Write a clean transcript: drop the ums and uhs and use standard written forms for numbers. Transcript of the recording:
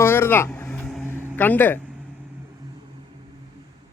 മനോഹരത കണ്ട്.